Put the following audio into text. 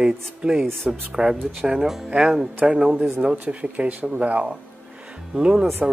Please subscribe the channel and turn on this notification bell. Lughnasa